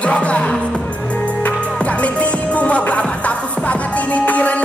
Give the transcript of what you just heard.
Droga. Kami di bumababa, tapos pa nga tinitira.